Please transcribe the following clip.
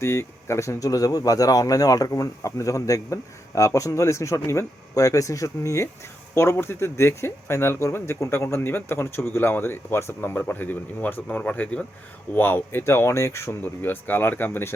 Collection চলে যাবো। বা যারা অনলাইনে অর্ডার করবেন, আপনি যখন দেখবেন পছন্দ হলে স্ক্রিনশট নেবেন, কয়েকটা স্ক্রিনশট নিয়ে পরবর্তীতে দেখে ফাইনাল করবেন যে কোনটা কোনটা নেবেন, তখন ছবিগুলো আমাদের হোয়াটসঅ্যাপ নাম্বার পাঠিয়ে দিবেন, imo WhatsApp number পাঠিয়ে দিবেন। ওয়াও, এটা অনেক সুন্দর viewers, colour combination.